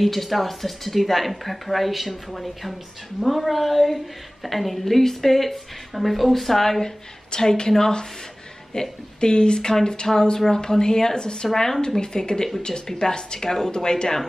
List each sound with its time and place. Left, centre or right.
0.0 s a woman's voice: centre
7.2 s speech: left
11.5 s speech: centre